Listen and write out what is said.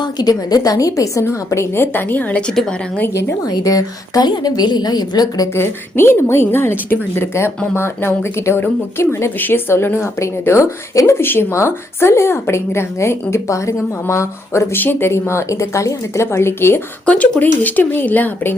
கிட்ட வந்து தனியாக பேசணும் அப்படின்னு தனியாக அழைச்சிட்டு வராங்க. என்னம்மா இது, கல்யாண வேலையெல்லாம் எவ்வளோ கிடக்கு, நீ என்னம்மா எங்கே அழைச்சிட்டு வந்திருக்க? மாமா நான் உங்ககிட்ட ஒரு முக்கியமான விஷயம் சொல்லணும் அப்படின்னதும் என்ன விஷயமா சொல்லு அப்படிங்கிறாங்க. இங்க பாருங்க மாமா, ஒரு விஷயம் தெரியுமா, இந்த கல்யாணத்துல வள்ளிக்கு கொஞ்சம் கூட இஷ்டமே இல்லை அப்படின்னு.